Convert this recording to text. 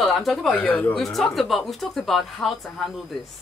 I'm talking about you. We've talked about how to handle this.